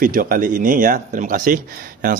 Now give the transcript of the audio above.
video kali ini ya. Terima kasih yang